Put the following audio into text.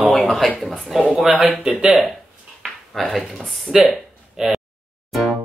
もう今入ってますね。お米入ってて、はい、入ってます。で、